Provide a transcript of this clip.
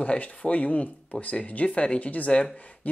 O resto foi 1, por ser diferente de zero,